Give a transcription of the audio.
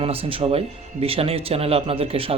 কেমন আছেন সবাই? ভিসা নিউজ চ্যানেলে আপনাদেরকে স্বাগত।